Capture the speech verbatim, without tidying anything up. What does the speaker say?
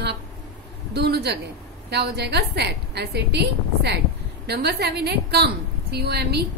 दोनों जगह क्या हो जाएगा? Sat, S A T sat. Number seven है come, C O M E.